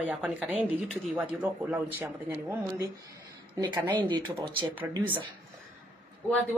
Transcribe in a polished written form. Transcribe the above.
Yakwa nĩ kana ĩndĩ yu tũthi wathi ũla ũkũ launch ya mũthenyanĩ wa ũmũnthĩ, nĩ kana ĩndĩ tũthokye producer. Wathi.